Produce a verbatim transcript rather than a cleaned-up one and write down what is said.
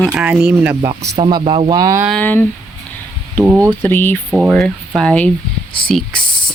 Anim na box. Tama ba? one, two, three, four, five, six.